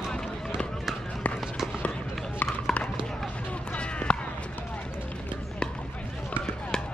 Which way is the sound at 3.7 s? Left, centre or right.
Left.